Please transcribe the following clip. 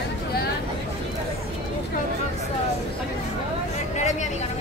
No eres mi amiga, no.